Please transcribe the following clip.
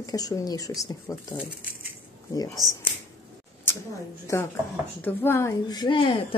Таке, що в ній щось не вистачає. Ясно. Давай вже. Так, давай вже.